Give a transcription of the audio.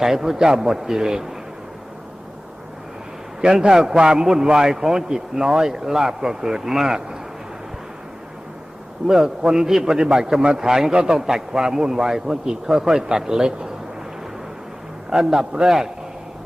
ยพระเจ้าหมดกิเลส ฉะนั้นถ้าความวุ่นวายของจิตน้อยลาภก็เกิดมาก เมื่อคนที่ปฏิบัติกรรมฐานก็ต้องตัดความวุ่นวายของจิตค่อยๆตัดเล็ก อันดับแรก